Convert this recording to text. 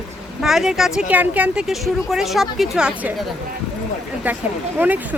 ভাইদের কাছে can can থেকে শুরু করে সব কিছু আছে। দেখেন, অনেক সুন্দর।